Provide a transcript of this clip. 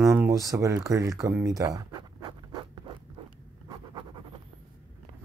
모습을 그릴 겁니다.